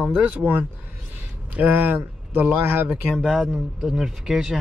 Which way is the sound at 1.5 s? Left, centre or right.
Right.